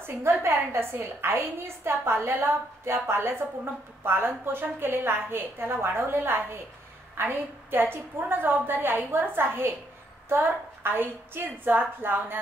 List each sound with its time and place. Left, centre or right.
0.0 s a woman's voice: right